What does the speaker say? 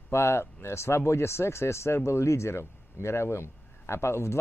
По свободе секса СССР был лидером мировым. А в